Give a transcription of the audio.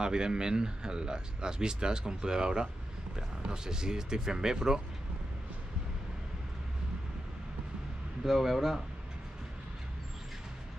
Evidentment, les vistes, com podeu veure, no sé si estic fent bé, però podeu veure.